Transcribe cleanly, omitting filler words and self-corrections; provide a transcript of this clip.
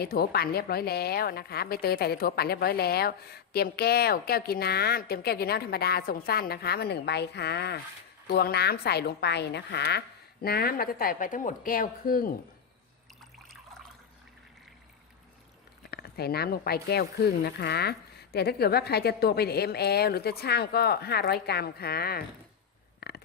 โถปั่นเรียบร้อยแล้วนะคะใบเตยใส่ในโถปั่นเรียบร้อยแล้ว เตรียมแก้วแก้วกินน้ำเตรียมแก้วกินน้ำธรรมดาทรงสั้นนะคะ มาหนึ่งใบค่ะตวงน้ำใส่ลงไปนะคะ น้ำเราจะใส่ไปทั้งหมดแก้วครึ่ง ใส่น้ำลงไปแก้วครึ่งนะคะ แต่ถ้าเกิดว่าใครจะตวงเป็น ml หรือจะชั่งก็500 กรัมค่ะ